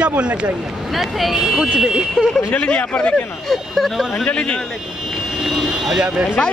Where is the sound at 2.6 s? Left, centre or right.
Left.